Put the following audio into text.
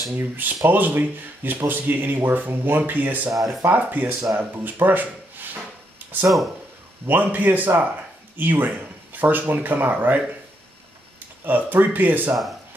And you're supposed to get anywhere from 1 PSI to 5 PSI boost pressure. So 1 PSI, ERAM, first one to come out, right? 3 PSI,